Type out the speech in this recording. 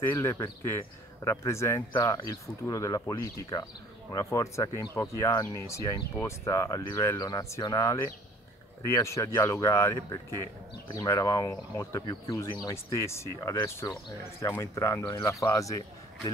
Stelle perché rappresenta il futuro della politica, una forza che in pochi anni si è imposta a livello nazionale, riesce a dialogare perché prima eravamo molto più chiusi in noi stessi, adesso stiamo entrando nella fase